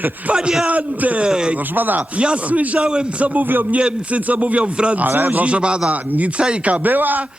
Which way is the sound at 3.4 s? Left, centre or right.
Right.